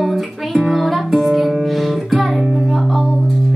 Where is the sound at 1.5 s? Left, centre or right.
Centre.